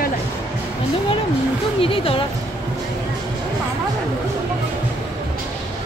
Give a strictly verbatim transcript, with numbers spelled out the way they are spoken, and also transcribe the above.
嚟，人哋我都唔中意呢度啦。媽媽都唔中意。